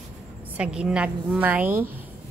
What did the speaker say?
Sa ginagmay.